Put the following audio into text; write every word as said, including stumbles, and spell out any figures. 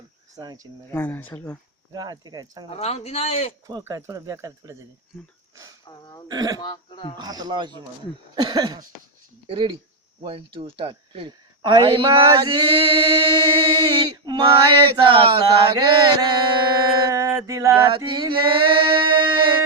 सांगशील ना. नाही नाही चालू. गा ते काय चांगलं. राहून दिना. खो काय थोडं बेकार थोडं झाले. हात लावायची मला. Ready, one two start, ready. आई माझी मायेचा सागर दिला तिने.